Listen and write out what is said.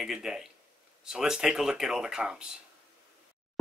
A good day. So let's take a look at all the comps.